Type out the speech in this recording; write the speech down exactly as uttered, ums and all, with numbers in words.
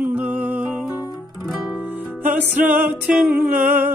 Həsrətinlə.